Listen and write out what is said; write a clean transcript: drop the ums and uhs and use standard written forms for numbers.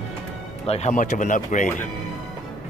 Like how much of an upgrade? More than